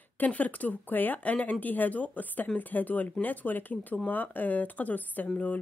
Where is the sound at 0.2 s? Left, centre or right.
Left.